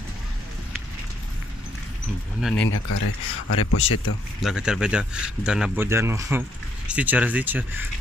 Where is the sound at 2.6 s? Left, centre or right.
Left.